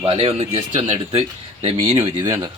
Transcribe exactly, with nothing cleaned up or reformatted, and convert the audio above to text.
വലയൊന്ന് just ഒന്ന് എടുത്ത് ദേ മീൻ ഊരി. ഇത് കണ്ടോ?